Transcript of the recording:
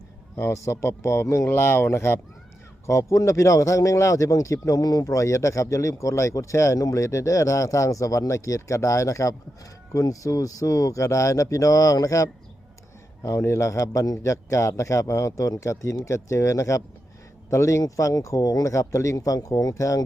เอา สปป. เมืองลาวนะครับ ขอบคุณนะพี่น้องทางเมืองลาวที่เบิ่งคลิปหนุ่มร้อยเอ็ดนะครับ อย่าลืมกดไลค์กดแชร์หนุ่มร้อยเอ็ดเด้อ ทางสะหวันนะเขตก็ได้นะครับ คุณสู้สู้ก็ได้นะพี่น้องนะครับ เอานี่แหละครับบรรยากาศนะครับ เอาต้นกฐินกระเจอนะครับ ตลิ่งฝั่งโขงนะครับ ตลิ่งฝั่งโขงทาง